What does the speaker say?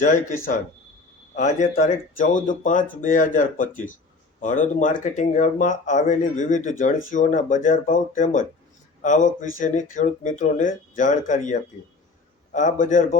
જય કિસાન. આજે તારીખ 14/5/2025 હળવદ માર્કેટિંગ યાર્ડમાં આવેલી વિવિધ જણસીઓના બજાર ભાવ તેમજ આવક વિશેની ખેડૂત મિત્રોને જાણકારી આપીએ. આ બજાર ભાવ.